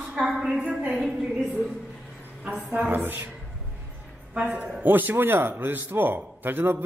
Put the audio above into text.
Как придет, и они привезут. Осталось. О, сегодня Рождество. Должна.